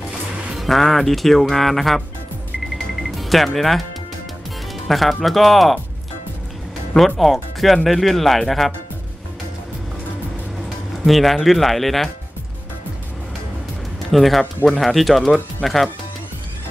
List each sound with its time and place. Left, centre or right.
0.6 s speech: centre
2.6 s music: centre
4.8 s speech: centre
6.9 s speech: left
7.6 s speech: centre
11.1 s speech: centre
14.1 s speech: centre